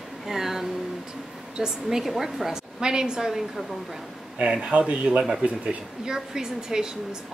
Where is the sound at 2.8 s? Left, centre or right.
Centre.